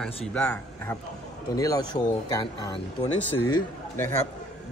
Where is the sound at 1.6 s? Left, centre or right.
Centre.